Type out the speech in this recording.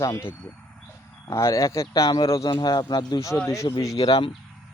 আম থাকবে। আর এক একটা আমের ওজন হয় আপনার 200-220 গ্রাম।